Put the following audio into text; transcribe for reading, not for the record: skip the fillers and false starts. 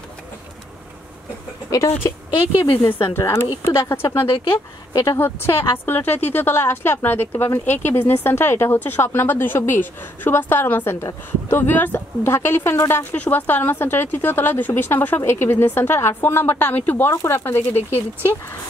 এটা হচ্ছে একে বিজনেস সেন্টার। আমি একটু দেখাচ্ছি আপনাদেরকে। এটা হচ্ছে অ্যাসকুলেটরের তৃতীয় তলায় আসলে আপনারা দেখতে পাবেন একে বিজনেস সেন্টার। এটা হচ্ছে shop number 220, Subastu aroma centre. তো ভিউয়ার্স, ঢাকা এলিফ্যান্ট রোডে আসলে সুবাস্তু আরোমা সেন্টারের তৃতীয় তলায় 220 নম্বর শপ একে বিজনেস সেন্টার। আর ফোন নাম্বারটা আমি একটু বড় করে আপনাদেরকে দেখিয়ে দিচ্ছি।